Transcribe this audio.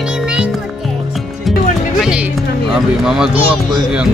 हाँ जी। हाँ भाई मामा दूँ आपको एक।